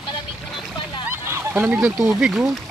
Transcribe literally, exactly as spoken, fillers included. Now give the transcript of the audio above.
Malamig naman pala. Malamig ng tubig, oh.